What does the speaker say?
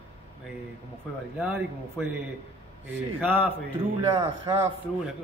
Como fue Barilari, como fue Huff, Trula, Huff. Trula.